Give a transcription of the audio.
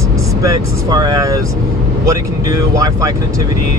Specs as far as what it can do, Wi-Fi connectivity.